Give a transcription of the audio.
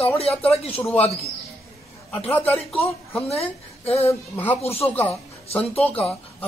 कांवड़ यात्रा की शुरुआत की। 18 तारीख को हमने महापुरुषों का, संतों का,